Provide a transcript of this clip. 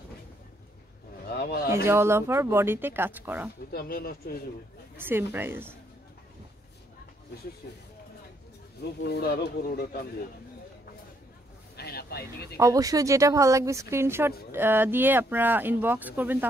এই যে all over বডিতে কাজ করা, সেম প্রাইস। অবশ্যই যেটা ভালো লাগবে স্ক্রিনশট দিয়ে আপনারা ইনবক্স করবেন।